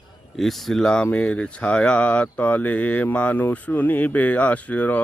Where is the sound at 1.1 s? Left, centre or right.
Left.